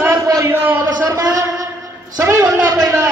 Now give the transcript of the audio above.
यो अवसरमा सबैभन्दा पहिला।